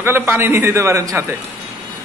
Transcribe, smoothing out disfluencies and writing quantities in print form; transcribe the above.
সকালে পানি নিয়ে নিতে পারেন সাথে।